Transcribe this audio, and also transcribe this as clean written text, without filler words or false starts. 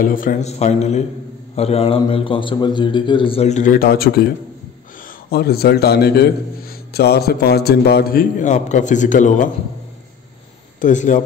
Hello friends, finally Haryana male constable GD के result date आ चुकी है और रिज़ल्ट आने के 4 से 5 दिन बाद ही आपका फ़िज़िकल होगा, तो इसलिए आप।